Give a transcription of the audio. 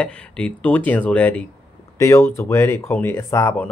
ဒီတိုးကျင်ဆိုတဲ့ဒီတရုတ်စပွဲတွေခုံတွေအစားပေါ့။